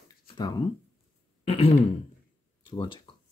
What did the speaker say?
그 다음 두 번째 거.